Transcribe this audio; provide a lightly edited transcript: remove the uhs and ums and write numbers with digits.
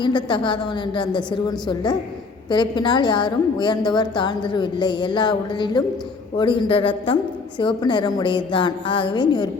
தீண்டத்தகாதவன் என்று அந்த சிறுவன் சொல்ல, பிறப்பினால் யாரும் உயர்ந்தவர் தாழ்ந்தவர் இல்லை. எல்லா உடலிலும் ஓடுகின்ற இரத்தம் சிவப்பு நிறமுடையதுதான். ஆகவே நீ ஒரு.